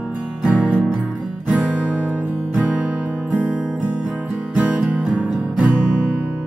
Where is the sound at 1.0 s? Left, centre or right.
Centre.